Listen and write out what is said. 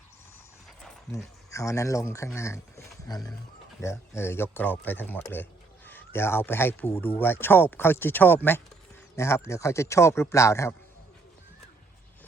นี่เอาอันนั้นลงข้างล่างเอาอันนั้นเดี๋ยวเออยกกรอบไปทั้งหมดเลย เดี๋ยวเอาไปให้ปู่ดูว่าชอบเขาจะชอบไหม นะครับ เดี๋ยวเขาจะชอบหรือเปล่านะครับ